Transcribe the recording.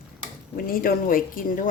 วันนี้โดนหวยกินด้วย